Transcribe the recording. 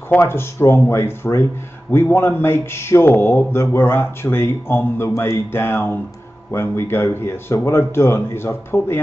Quite a strong wave 3. We want to make sure that we're actually on the way down when we go here. So what I've done is I've put the